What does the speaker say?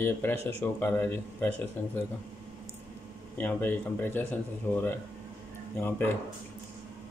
ये pressure show कर रहा है जी, प्रेशर सेंसर का। यहाँ पे temperature sensor show हो रहा है। यहाँ पे।